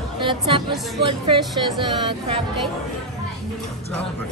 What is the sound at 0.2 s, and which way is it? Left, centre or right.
A woman's voice, centre.